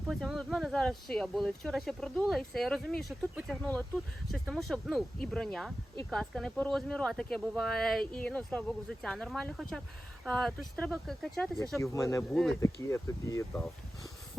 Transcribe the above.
Потім, ну, в мене зараз шия болить. Вчора ще продула і все. Я розумію, що тут потягнуло, тут щось, тому що, ну, і броня, і каска не по розміру, а таке буває, і, ну, слава Богу, взуття нормальне хоча б. Тож треба качатися, щоб Які в мене були, такі я тобі і дав.